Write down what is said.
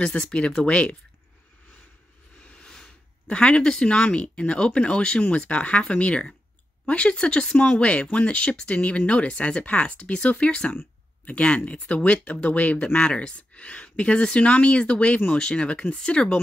Is the speed of the wave. The height of the tsunami in the open ocean was about half a meter. Why should such a small wave, one that ships didn't even notice as it passed, be so fearsome? Again, it's the width of the wave that matters. Because a tsunami is the wave motion of a considerable